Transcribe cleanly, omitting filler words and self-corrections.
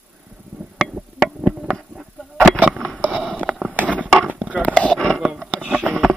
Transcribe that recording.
Как вам ощущения?